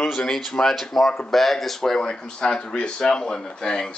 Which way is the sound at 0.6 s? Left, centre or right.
Centre.